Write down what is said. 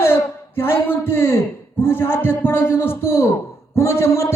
की आई म्हणते, कुणाच्या आद्यात पडायचं नसतो, कुणाच्या.